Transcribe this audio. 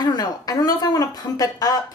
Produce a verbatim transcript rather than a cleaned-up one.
I don't know. I don't know if I wanna pump it up.